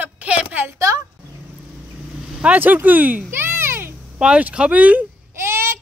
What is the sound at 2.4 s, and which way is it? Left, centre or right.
Speech, right.